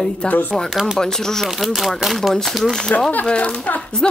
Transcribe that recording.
Błagam, bądź różowym, błagam, bądź różowym. Znowu.